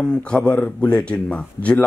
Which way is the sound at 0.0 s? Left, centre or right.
Centre.